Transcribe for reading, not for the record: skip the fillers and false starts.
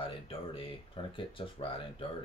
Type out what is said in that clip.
Riding dirty, trying to catch us riding dirty.